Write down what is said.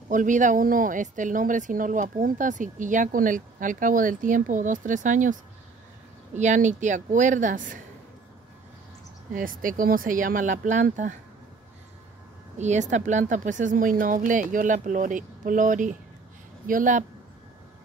Olvida uno el nombre si no lo apuntas y ya al cabo del tiempo, 2, 3 años, ya ni te acuerdas cómo se llama la planta. Y esta planta pues es muy noble. Yo la